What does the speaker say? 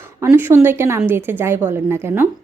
অনেক সুন্দর একটা নাম দিয়েছে, যাই বলেন না কেন।